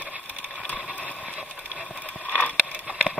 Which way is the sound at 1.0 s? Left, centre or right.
Left.